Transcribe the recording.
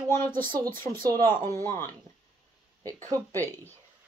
One of the swords from Sword Art Online. It could be.